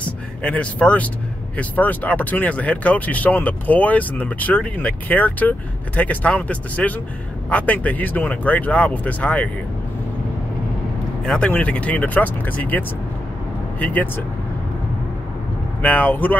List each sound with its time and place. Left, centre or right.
0.0 s speech: centre
11.3 s speech: centre
15.8 s speech: left